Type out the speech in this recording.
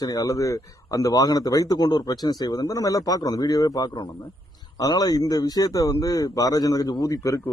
அல்லது அந்த வாகனத்தை வைத்துக் கொண்டு ஒரு பிரச்சனை செய்வது என்பது நம்ம எல்லாம் பார்க்கிறோம், அந்த வீடியோவே பார்க்கிறோம் நம்ம. அதனால இந்த விஷயத்தை வந்து பாரதிய ஜனதா கட்சி ஊதி பெருக்கு.